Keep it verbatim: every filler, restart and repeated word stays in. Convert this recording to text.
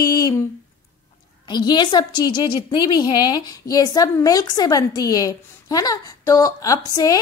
Cream, ये सब चीज़ें जितनी भी हैं ये सब मिल्क से बनती है, है ना। तो अब से।